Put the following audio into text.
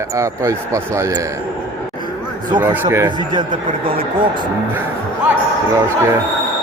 А той спасає. З офісу президента передали кокс. Трошки.